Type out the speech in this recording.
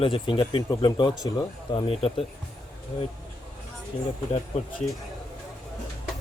যে ফিঙ্গারপ্রিন্ট প্রবলেমটা হচ্ছিল, তো আমি এটাতে ফিঙ্গারপ্রিন্ট অ্যাড করছি।